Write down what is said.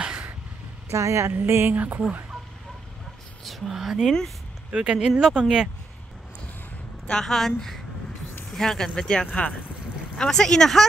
Tlaiah an leng a khu chuanin tui kan in lawk ange tah han tihian kan va tia kha a mahse in a har.